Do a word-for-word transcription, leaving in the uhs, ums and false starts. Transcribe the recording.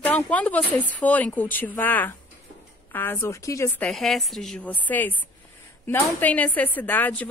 Então, quando vocês forem cultivar as orquídeas terrestres de vocês, não tem necessidade de